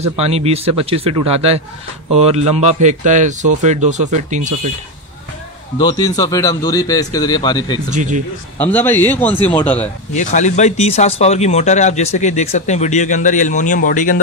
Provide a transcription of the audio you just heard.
से पानी 20 से 25 फीट उठाता है और लंबा फेंकता है 100 feet, 200 feet, 300 feet. 200-300 feet हम दूरी पे इसके जरिए पानी फेंक सकते हैं। जी। हमजा भाई, ये कौन सी मोटर है? ये खालिद भाई 30 हार्स पावर की मोटर है। आप जैसे कि देख सकते हैं वीडियो के अंदर, ये एल्युमिनियम बॉडी के अंदर।